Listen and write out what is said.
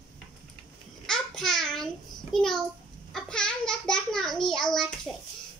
A pan, you know, a pan that does not need electric.